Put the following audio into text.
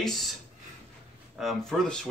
Case for the Switch.